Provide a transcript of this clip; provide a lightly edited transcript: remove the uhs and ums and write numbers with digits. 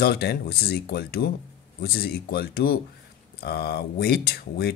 Resultant, which is equal to weight.